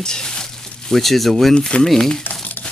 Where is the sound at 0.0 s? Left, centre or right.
Centre.